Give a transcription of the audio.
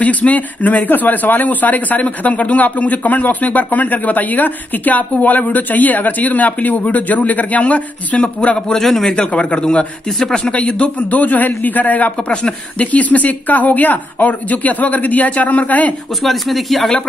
Physics में numericals वाले सवाल है वो सारे के सारे मैं खत्म कर दूंगा। आप लोग मुझे कमेंट बॉक्स में एक बार कमेंट करके बताइएगा कि क्या आपको वो वाला वीडियो चाहिए। अगर चाहिए तो मैं आपके लिए वो वीडियो जरूर लेकर के आऊंगा जिसमें मैं पूरा का पूरा जो है न्यूमेरिकल कवर कर दूंगा। तीसरे प्रश्न का ये दो जो है लिखा रहेगा आपका प्रश्न। देखिए इसमें से एक का हो गया और जो कि अथवा करके दिया है 4 नंबर का है। उसके बाद इसमें देखिए अगला।